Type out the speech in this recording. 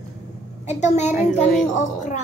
Ito, meron kaming Aloy, oo. Okra.